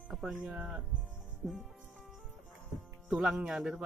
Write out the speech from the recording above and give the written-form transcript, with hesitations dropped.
Apanya tulangnya.